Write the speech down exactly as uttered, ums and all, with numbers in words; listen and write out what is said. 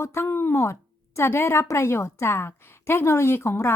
ทั้งหมดจะได้รับประโยชน์จากเทคโนโลยีของเรา